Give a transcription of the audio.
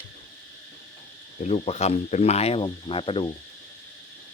เป็นลูกประคำเป็นไม้ครับผมไม้ประดู่